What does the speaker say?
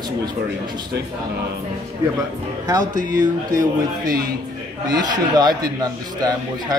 It's always very interesting. Yeah, but how do you deal with the issue that I didn't understand was how